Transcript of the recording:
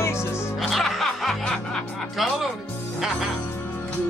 Jesus. Call on him.